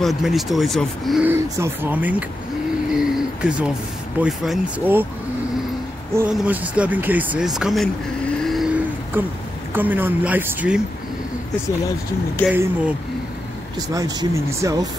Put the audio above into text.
Heard many stories of self-harming because of boyfriends, or in the most disturbing cases, coming on live stream. Let's say live streaming a game or just live streaming yourself.